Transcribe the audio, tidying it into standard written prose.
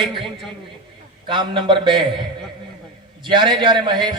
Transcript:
કામ નંબર 2, જ્યારે જ્યારે મહેશ.